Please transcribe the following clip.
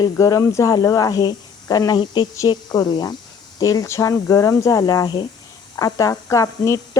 गरम झालं आहे का नाही ते चेक करूया. तेल छान गरम झालं आहे. आता कापणी.